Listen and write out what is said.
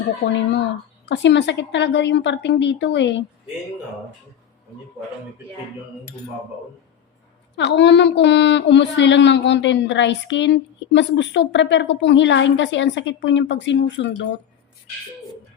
Kukunin mo. Kasi masakit talaga yung parting dito eh. Ayun nga. Ano yun, parang may kutsilyo yung bumabaon. Ako nga ma'am, kung umusli lang ng konti and dry skin, mas gusto, prepare ko pong hilahin kasi ang sakit po niyang pag sinusundot. Oo.